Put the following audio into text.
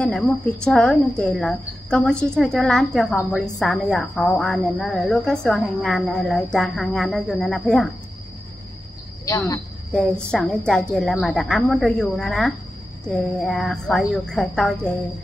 Nws muaj pes tsawg no ces lawv koj muab 59 lab rau hauv npaum li xav no yom, hauv nim no lawv lub kab xuas hees ngas lawv cas has ngas rau yus no na puas yog? Ces seem li cas ces lawv mam rov qab muab rau yus no na. Ces qhov yus khaws tau ces.